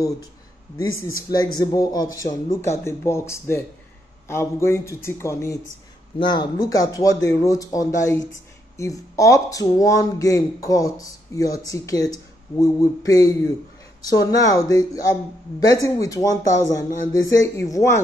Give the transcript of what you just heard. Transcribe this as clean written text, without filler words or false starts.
This is flexible option. Look at the box there. I'm going to tick on it. Now look at what they wrote under it. If up to one game cuts your ticket, we will pay you. So now I'm betting with 1,000, and they say if one